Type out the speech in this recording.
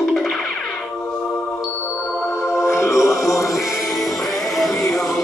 Luoton.